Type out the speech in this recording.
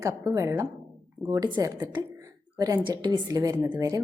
Cup വെള്ളം കൂടി ചേർത്തിട്ട് ഒരു 5-8 വിസിൽ വരുന്നത് വരെ.